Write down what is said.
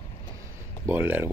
Bolalar.